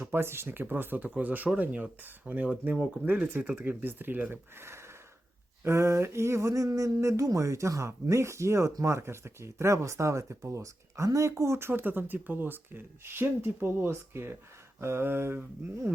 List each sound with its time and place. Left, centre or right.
0.1 s speech: right
2.7 s speech: centre
3.1 s speech: right
4.3 s speech: right
5.6 s a sound: right
8.8 s speech: right
11.7 s speech: right